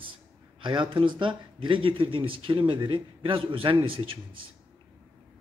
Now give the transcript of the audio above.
Hayatınızda dile getirdiğiniz kelimeleri biraz özenle seçmeniz.